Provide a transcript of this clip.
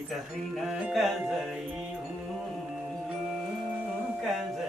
होइन कालजयी हुनु।